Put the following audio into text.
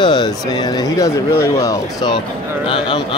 Does, man, and he does it really well. So I'm